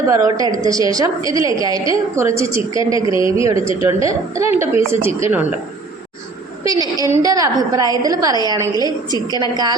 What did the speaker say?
പൊറോട്ട എടുത്ത ശേഷം ഇതിലേക്കായിട്ട് കുറച്ച് ചിക്കന്റെ ഗ്രേവി എടുത്തിട്ടുണ്ട്. 2 പീസ് ചിക്കനുണ്ട്. പിന്നെ എന്റെ ഒരു അഭിപ്രായത്തിൽ പറയുകയാണെങ്കിൽ ചിക്കനേക്കാൾ.